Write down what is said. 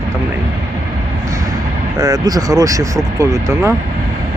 Там неї. Дуже хороші фруктові тона.